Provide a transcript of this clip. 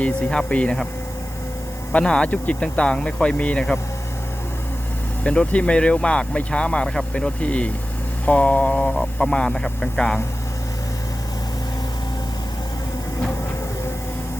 4-5 ปีนะครับ ปัญหาจุกจิกต่างๆ ไม่ค่อยมีนะครับ เป็นรถที่ไม่เร็วมากไม่ช้ามากนะครับ เป็นรถที่พอประมาณนะครับกลางๆ